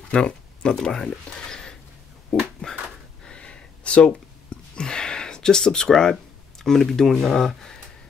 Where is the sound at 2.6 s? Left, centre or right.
Centre.